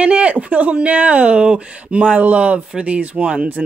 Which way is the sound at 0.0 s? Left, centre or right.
Right.